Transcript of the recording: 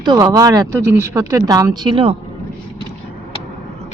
তো বাবা, আর এত জিনিসপত্রের দাম ছিল।